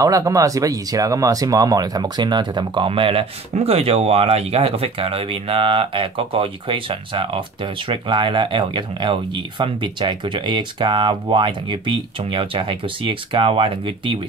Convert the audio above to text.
好啦，咁啊事不宜遲啦，咁啊先望一望條題目先啦。條題目講咩咧？咁佢就話啦，而家喺個 figure 裏邊啦，嗰個 equations of the straight line 咧，L1同 L2分別就係叫做 ax 加 y 等於 b，仲有就係叫 cx 加 y 等於 d。